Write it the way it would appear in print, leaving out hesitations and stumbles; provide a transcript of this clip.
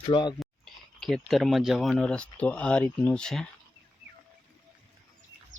Blog. ખેતરમાં જવાનો રસ્તો આ રીતનો છે.